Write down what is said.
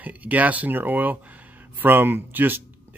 gas in your oil from just